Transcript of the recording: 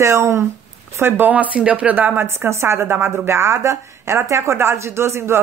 Então, foi bom, assim, deu pra eu dar uma descansada da madrugada. Ela tem acordado de 2 em 2